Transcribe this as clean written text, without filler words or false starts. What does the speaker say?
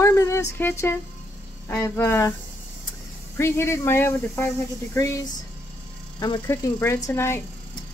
Warm in this kitchen. I've preheated my oven to 500 degrees. I'm cooking bread tonight.